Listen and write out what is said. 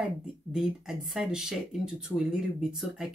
I decided to share it into two a little bit so I